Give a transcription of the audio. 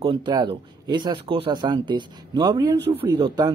Encontrado esas cosas antes, no habrían sufrido tanto.